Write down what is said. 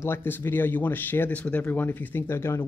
Like this video, you want to share this with everyone if you think they're going to